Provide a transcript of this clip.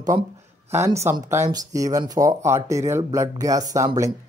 Pump and sometimes even for arterial blood gas sampling.